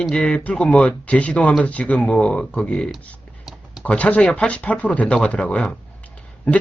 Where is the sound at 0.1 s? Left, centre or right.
Centre.